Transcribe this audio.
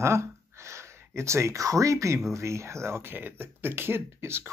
Huh? It's a creepy movie. Okay, the kid is